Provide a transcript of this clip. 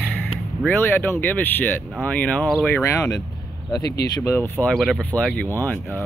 Really, I don't give a shit, you know, all the way around. And I think you should be able to fly whatever flag you want.